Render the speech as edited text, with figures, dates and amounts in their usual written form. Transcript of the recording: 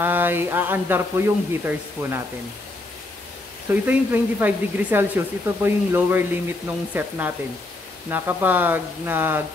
Ay aandar po yung heaters po natin. So ito yung 25 degrees Celsius, ito po yung lower limit nung set natin na kapag nag